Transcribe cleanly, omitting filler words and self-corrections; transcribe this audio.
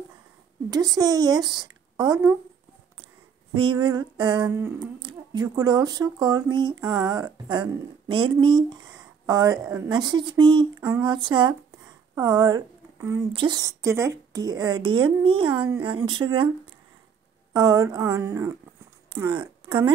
Do say yes or no. We will. You could also call me, mail me, or message me on WhatsApp, or just direct DM me on Instagram, or on comment.